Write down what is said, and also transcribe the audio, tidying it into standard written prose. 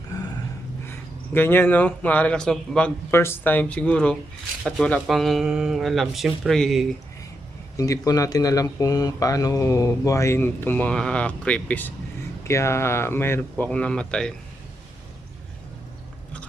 Ganyan, no, mga relax, no? Bag first time siguro at wala pang alam. Siyempre, hindi po natin alam kung paano buhayin itong mga crayfish. Kaya mayroon po akong namatay.